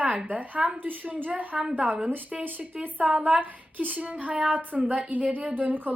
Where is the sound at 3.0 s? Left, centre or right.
Right.